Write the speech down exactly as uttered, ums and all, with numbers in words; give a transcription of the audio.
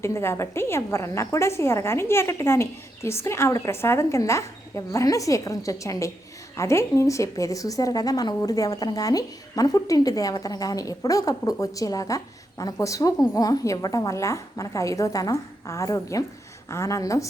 పుట్టింది కాబట్టి ఎవరన్నా కూడా చీర కానీ జాకెట్ కానీ తీసుకుని ఆవిడ ప్రసాదం కింద ఎవరన్నా స్వీకరించవచ్చండి. అదే నేను చెప్పేది. చూశారు కదా, మన ఊరి దేవతను కానీ మన పుట్టింటి దేవతను కానీ ఎప్పుడోకప్పుడు వచ్చేలాగా మన పసుపు కుంకుమ ఇవ్వటం వల్ల మనకు ఐదోతనం, ఆరోగ్యం, ఆనందం.